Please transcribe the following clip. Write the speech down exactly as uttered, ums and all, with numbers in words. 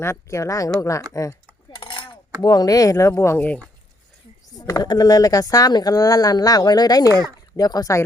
นัดเกี่ยวล่างลูกละเออ เสร็จแล้ว บ่วงเด้เหลือบ่วงเอง เลยเลยก็ซ้ำหนึ่งก็ลันล่างไว้เลยได้เนี่ยเดี๋ยวเขาใส่